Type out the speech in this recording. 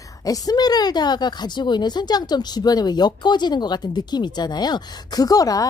에스메랄다가 가지고 있는 생장점 주변에 왜 엮어지는 것 같은 느낌 있잖아요. 그거랑.